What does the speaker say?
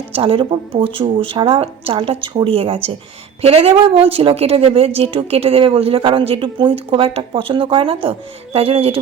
চালের ওপর প্রচুর, সারা চালটা ছড়িয়ে গেছে। ফেলে দেবোই বলছিল, কেটে দেবে, জেঠু কেটে দেবে বলছিল, কারণ জেঠু পুঁই খুব একটা পছন্দ করে না তো, তাই জন্য জেঠু।